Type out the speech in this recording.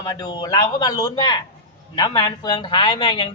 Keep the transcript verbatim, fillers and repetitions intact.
มาดูเราก็มาลุ้นว่า น้ำมันเฟืองท้ายแม่งยัง